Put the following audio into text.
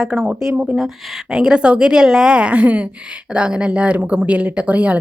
Vote ചെയ്യുമ്പോൾ പിന്നെ ഭയങ്കര സൗകര്യമല്ലേ. അതങ്ങനെ എല്ലാവരും മുഖമുടിയെല്ലാം ഇട്ട കുറേ ആളുകൾ.